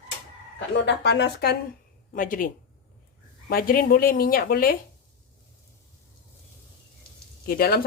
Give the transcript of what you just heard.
Kak Noh dah panaskan margarin. Margarin boleh, minyak boleh. Okey, dalam